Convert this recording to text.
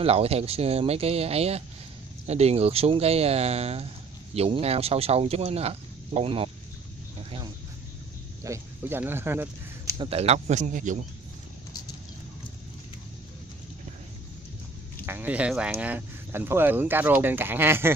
Lội theo mấy cái ấy á, nó đi ngược xuống cái vũng ao sâu sâu chút á, nó bông một, thấy không? Đây, của cho nó tự lóc cái vũng. Bạn thành phố hưởng cá rô trên cạn ha.